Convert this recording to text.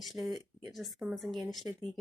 Rızkımızın genişlediği.